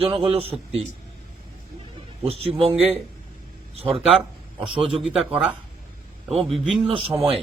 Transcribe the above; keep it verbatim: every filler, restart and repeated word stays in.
হলো সত্যি, পশ্চিমবঙ্গে সরকার অসহযোগিতা করা এবং বিভিন্ন সময়ে।